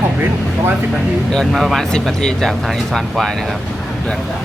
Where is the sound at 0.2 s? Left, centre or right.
Right.